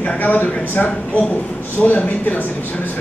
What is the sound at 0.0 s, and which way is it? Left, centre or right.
Speech, left.